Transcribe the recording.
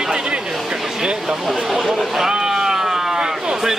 できないんじゃないですかね。ああ、これ。